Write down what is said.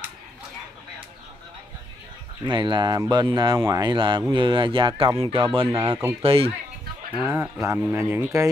Cái này là bên ngoại là cũng như gia công cho bên công ty. Đó, làm những cái.